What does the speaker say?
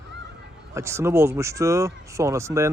Açısını bozmuştu. Sonrasında.